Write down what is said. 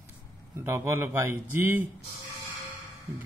Double by G.